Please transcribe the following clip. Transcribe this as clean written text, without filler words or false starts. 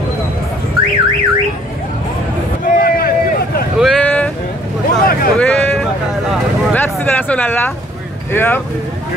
Wi. Wi. Nan aksidan nasyonal la. Yep.